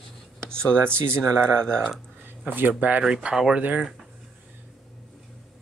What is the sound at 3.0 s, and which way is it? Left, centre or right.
Speech, centre.